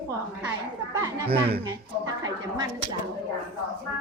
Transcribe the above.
ของขายสะปะหน้าบ้านไง ถ้าใผจะหมั้นสาว